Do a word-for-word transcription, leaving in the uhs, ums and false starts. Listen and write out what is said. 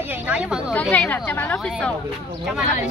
Gì nói với mọi người. Đây là Trâm Anh Official. Trâm Anh.